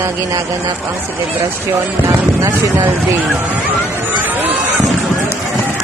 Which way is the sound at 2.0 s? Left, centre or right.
Right.